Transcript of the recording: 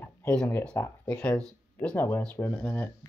He's going to get sacked because there's no words for him at the minute.